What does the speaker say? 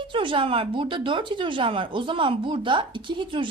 Hidrojen var. Burada 4 hidrojen var. O zaman burada 2 hidrojen.